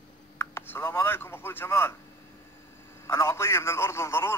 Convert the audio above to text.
السلام عليكم أخوي جمال، أنا عطية من الأردن، ضروري.